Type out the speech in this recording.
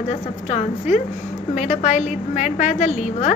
The substances made by the liver.